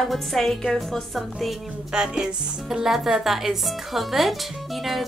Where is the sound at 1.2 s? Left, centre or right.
Centre.